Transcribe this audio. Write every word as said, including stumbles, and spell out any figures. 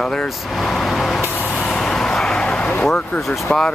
Now there's workers are spotted.